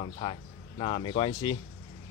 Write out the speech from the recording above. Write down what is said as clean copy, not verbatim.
态，那没关系。